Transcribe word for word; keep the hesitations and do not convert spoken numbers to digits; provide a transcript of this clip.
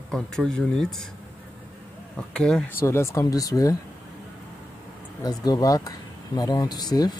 Control unit. Okay, so let's come this way. Let's go back. No, I don't want to save.